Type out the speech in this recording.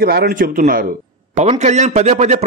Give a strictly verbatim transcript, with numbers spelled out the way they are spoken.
రారని చెబుతున్నారు. పవన్ కళ్యాణ్ పదే పదే.